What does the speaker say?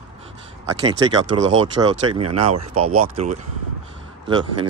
I can't take out through the whole trail. It'll take me an hour if I walk through it. Look, and